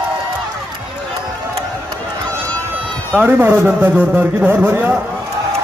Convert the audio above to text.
ताड़ी मारो जनता जोरदार की, बहुत बढ़िया।